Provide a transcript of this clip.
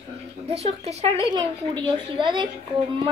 De esos que salen en Curiosidades con.